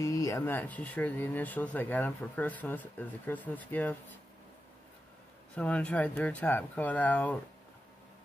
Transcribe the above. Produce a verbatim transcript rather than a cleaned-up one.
I'm not too sure the initials. I got them for Christmas as a Christmas gift. So I want to try their top coat out.